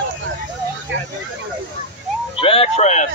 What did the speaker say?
Jack France.